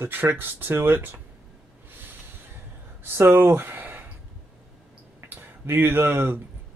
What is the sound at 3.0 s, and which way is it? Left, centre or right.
Speech, right.